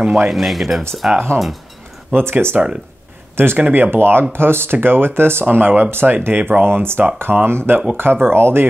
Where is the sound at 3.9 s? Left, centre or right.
Right.